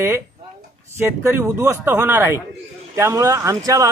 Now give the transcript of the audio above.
शेतकरी उद्ध्वस्त होणार आहे. त्यामुळं आमच्या.